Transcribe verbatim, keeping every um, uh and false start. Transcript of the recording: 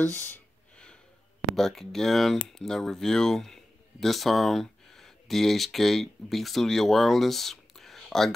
Back again, another review. This time, D H Gate Beat Studio Wireless. I